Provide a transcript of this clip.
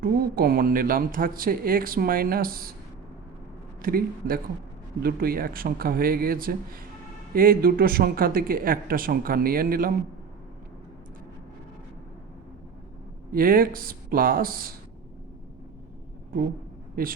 2 common নিলাম, থাকছে x minus 3। দেখো দুটোই এক সংখ্যা হয়ে গিয়েছে। এই দুটো সংখ্যা থেকে একটা সংখ্যা নিয়ে নিলাম, এক্স প্লাস 2। এই।